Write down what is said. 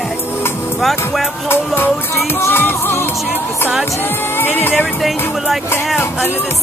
Rocawear, Polo, DGs, Gucci, Versace, any and everything you would like to have under the